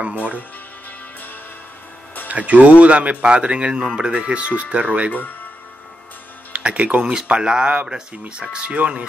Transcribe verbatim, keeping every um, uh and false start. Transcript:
Amor. Ayúdame, Padre, en el nombre de Jesús te ruego, a que con mis palabras y mis acciones